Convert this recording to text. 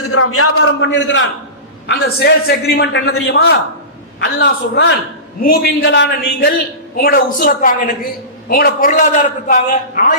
இருக்கிறான், வியாபாரம் பண்ணியிருக்கிறான். அந்த சேல்ஸ் அக்ரிமெண்ட் என்ன தெரியுமா? அல்லாஹ் சொல்றான், மூமின்களான நீங்கள் உங்களோட உசுரை தாங்க, எனக்கு உங்களோட பொருளாதாரத்தை தாங்க.